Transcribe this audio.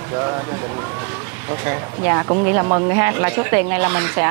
Ok. Dạ, cũng nghĩ là mừng ha, là số tiền này là mình sẽ.